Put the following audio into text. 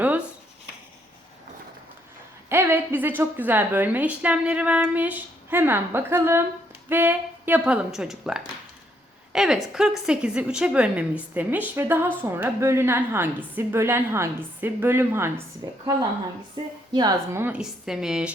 Evet, bize çok güzel bölme işlemleri vermiş. Hemen bakalım ve yapalım çocuklar. Evet, 48'i 3'e bölmemi istemiş ve daha sonra bölünen hangisi, bölen hangisi, bölüm hangisi ve kalan hangisi yazmamı istemiş.